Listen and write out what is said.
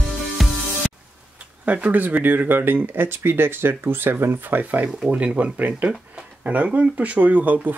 Today's video regarding HP DeskJet 2755 all-in-one printer, and I'm going to show you how to